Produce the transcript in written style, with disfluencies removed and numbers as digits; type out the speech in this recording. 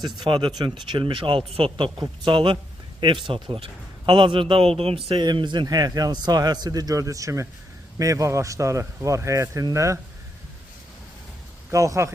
İstifadə üçün tikilmiş 6 sotda kupçalı ev satılır. Hal-hazırda olduğum hissə evimizin həyət, yəni sahəsidir. Gördüyünüz kimi meyvə ağacları var həyətində. Qalxaq.